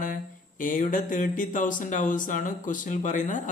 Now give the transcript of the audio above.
എയുടെ 30,000 അവേഴ്സ് ആണ് ക്വസ്റ്റ്യനിൽ പറയുന്നത്.